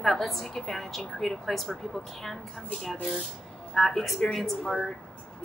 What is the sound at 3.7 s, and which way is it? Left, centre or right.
Speech, centre.